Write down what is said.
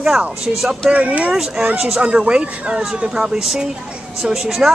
Gal. She's up there in years and she's underweight, as you can probably see. So she's not